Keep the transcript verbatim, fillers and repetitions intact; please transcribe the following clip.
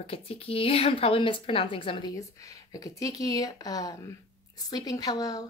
Rikitiki, I'm probably mispronouncing some of these. Rikitiki, um, sleeping pillow.